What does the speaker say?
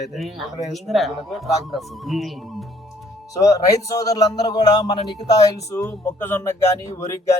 Tractor. So రైతు సోదరులందరూ కూడా మన నిఖితా ఆయిల్స్ మొక్కజొన్నకు గానీ వరికి గానీ.